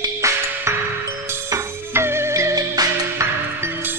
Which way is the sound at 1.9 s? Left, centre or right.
Right.